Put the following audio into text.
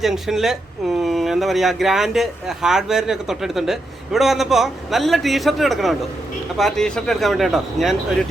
ജംഗ്ഷനിൽ എന്താ പറയുക, ഗ്രാൻഡ് ഹാർഡ്വെയറിനൊക്കെ തൊട്ടടുത്തുണ്ട്. ഇവിടെ വന്നപ്പോൾ നല്ല ടീഷർട്ട് കിടക്കണുണ്ടോ. അപ്പോൾ ആ ടീഷർട്ട് എടുക്കാൻ വേണ്ടി കേട്ടോ ഞാൻ ഒരു.